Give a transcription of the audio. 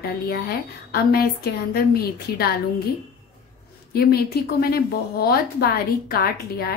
लिया है। अब मैं इसके अंदर मेथी डालूंगी। ये मेथी को मैंने बहुत बारीक काट लिया है।